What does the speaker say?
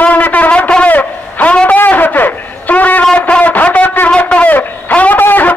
দুর্নীতির মাধ্যমে ক্ষমতায় এসেছে, চুরির মাধ্যমে, ডাকাতির মাধ্যমে ক্ষমতায় এসেছে।